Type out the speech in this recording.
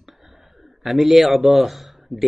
हामीले अब।